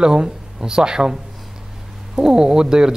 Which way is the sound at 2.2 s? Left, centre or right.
Right.